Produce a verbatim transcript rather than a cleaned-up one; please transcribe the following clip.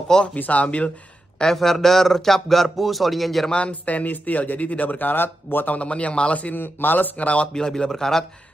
Kokoh bisa ambil Everder cap garpu Solingen Jerman stainless steel. Jadi tidak berkarat buat teman-teman yang malesin males ngerawat bilah-bilah berkarat.